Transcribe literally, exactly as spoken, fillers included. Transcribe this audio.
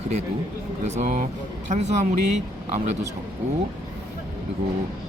그래도 그래서 탄수화물이 아무래도 적고 그리고.